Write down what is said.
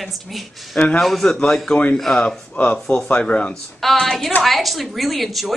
Against me. And how was it like going full 5 rounds? You know, I actually really enjoyed